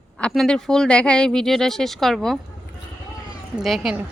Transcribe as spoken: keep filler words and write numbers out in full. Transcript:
আপনাদের ফুল দেখায় এই ভিডিওটা শেষ করব। দেখেন।